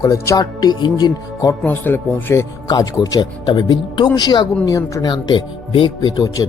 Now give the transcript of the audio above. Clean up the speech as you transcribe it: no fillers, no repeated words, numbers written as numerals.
ফলে 4টি ইঞ্জিন ঘটনাস্থলে পৌঁছে কাজ করছে। তবে বিধ্বংসী আগুন নিয়ন্ত্রণে আনতে বেগ পেতে হচ্ছে।